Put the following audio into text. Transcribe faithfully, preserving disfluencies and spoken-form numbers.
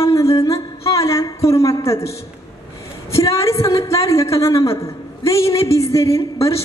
Canlılığını halen korumaktadır. Firari sanıklar yakalanamadı ve yine bizlerin barış